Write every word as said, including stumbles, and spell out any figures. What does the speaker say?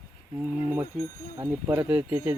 मकी आणि परत त्याचे.